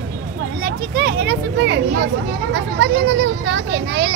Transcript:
La chica era súper hermosa. A su padre no le gustaba que nadie